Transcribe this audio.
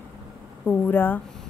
पूरा।